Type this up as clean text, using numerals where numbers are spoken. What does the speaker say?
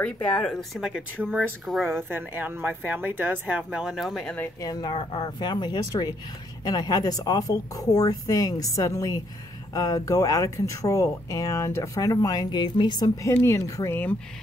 Very bad. It seemed like a tumorous growth, and my family does have melanoma in our family history. And I had this awful core thing suddenly go out of control. And a friend of mine gave me some Pinion cream.